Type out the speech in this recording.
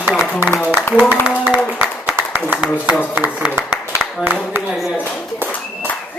Shop coming up. What? It's no stress for the. All right, have a good night, guys.